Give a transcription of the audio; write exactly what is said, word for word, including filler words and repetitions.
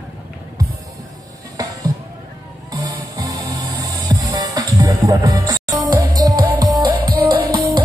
Diaturaken.